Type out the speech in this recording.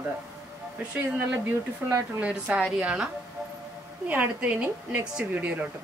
പക്ഷേ ഇത് നല്ല ബ്യൂട്ടിഫുൾ ആയിട്ടുള്ള ഒരു സാരിയാണ്. ഇനി നെക്സ്റ്റ് വീഡിയോയിലോട്ട്.